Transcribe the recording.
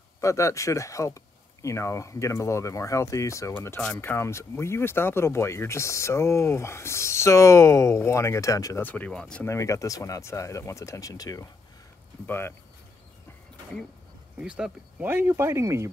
But that should help, you know, get him a little bit more healthy. So when the time comes, will you stop, little boy? You're just so, so wanting attention. That's what he wants. And then we got this one outside that wants attention too. But will you stop? Why are you biting me, you